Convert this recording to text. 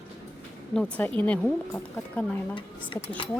Ну, це і не гумка, така тканина з капюшоном.